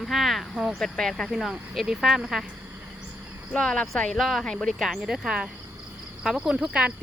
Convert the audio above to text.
5 6 8 8ค่ะพี่น้องเอดีฟาร์มนะคะ รอรับใส่รอให้บริการอยู่ด้วยค่ะ ขอบพระคุณทุกการ